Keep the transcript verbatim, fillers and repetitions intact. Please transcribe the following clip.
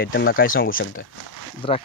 त्यांना काय सांगू शकता? द्राक्ष.